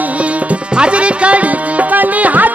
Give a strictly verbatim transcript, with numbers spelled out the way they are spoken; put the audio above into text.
हाजरी खड़ी।